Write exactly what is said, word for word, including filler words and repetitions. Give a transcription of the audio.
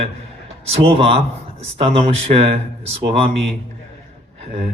Słowa staną się słowami.